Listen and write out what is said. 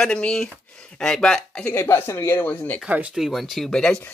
To me. I think I bought some of the other ones in that Cars 3 one too, but that's